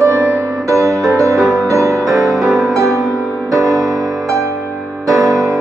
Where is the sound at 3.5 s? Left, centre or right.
Right.